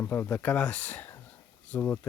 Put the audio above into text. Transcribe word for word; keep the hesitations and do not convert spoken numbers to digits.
Правда, карась золотий.